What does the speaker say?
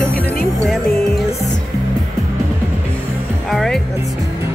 Don't get any whammies. All right, let's.